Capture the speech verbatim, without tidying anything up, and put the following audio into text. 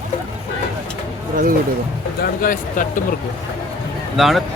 അത് കിട്ടും. ഇതാണ് guys തട്ടുമുറുക്ക്. ഇതാണ്.